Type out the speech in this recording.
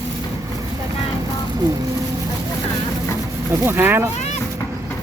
จะนายเนาะ ไปผู้หาเนาะ